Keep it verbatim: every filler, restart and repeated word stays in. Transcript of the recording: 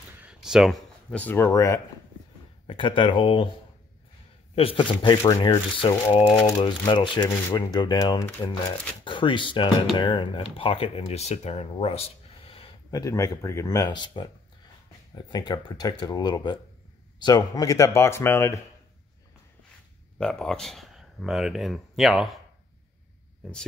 So this is where we're at. I cut that hole. I just put some paper in here just so all those metal shavings wouldn't go down in that crease down in there in that pocket and just sit there and rust. I did make a pretty good mess, but I think I protected a little bit. So I'm gonna get that box mounted. That box mounted in, yeah, and see.